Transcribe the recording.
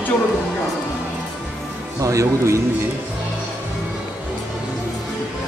이쪽으로도 구경합니다. 아, 여기도 있네.